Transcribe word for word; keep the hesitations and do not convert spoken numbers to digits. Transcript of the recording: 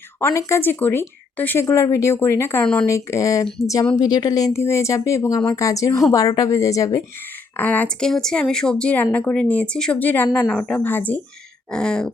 অনেক কাজই করি, তো সেগুলোর ভিডিও করি না, কারণ অনেক যেমন ভিডিওটা লেন্থি হয়ে যাবে এবং আমার কাজেরও বারোটা বেজে যাবে। আর আজকে হচ্ছে আমি সবজি রান্না করে নিয়েছি, সবজি রান্না না, ওটা ভাজি।